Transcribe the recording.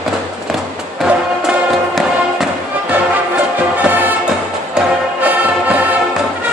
(no speech)